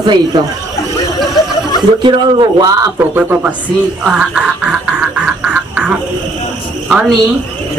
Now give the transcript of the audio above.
Feito. Yo quiero algo guapo, pues, papacito. Oli.